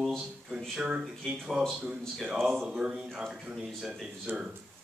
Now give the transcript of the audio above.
To ensure the K-12 students get all the learning opportunities that they deserve.